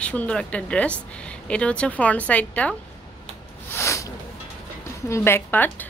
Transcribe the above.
সুন্দর একটা ড্রেস। এটা হচ্ছে ফ্রন্ট সাইডটা, ব্যাক পার্ট।